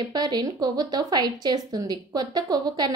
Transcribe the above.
Heparin కొవ్వుతో fight చేస్తుంది. కొత్త కొవ్వు కణాలు.